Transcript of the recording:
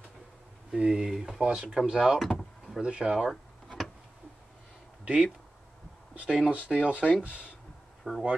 The faucet comes out for the shower. Deep stainless steel sinks for